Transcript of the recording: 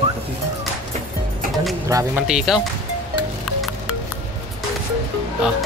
Grabe mantika oh. Ah.